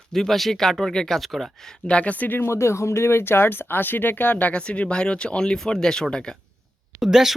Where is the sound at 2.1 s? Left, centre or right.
Left.